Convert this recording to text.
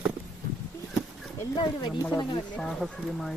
എല്ലാവരും പരീക്ഷണങ്ങളല്ലേ. സാഹസികമായി.